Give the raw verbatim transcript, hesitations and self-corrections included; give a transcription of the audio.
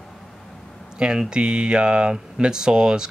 And the uh, midsole is